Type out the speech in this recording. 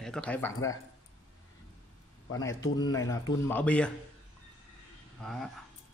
Để có thể vặn ra. Và này tool này là tool mở bia. Đó.